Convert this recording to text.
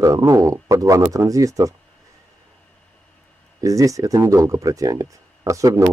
Ну, по 2 на транзистор. Здесь это недолго протянет. Особенно.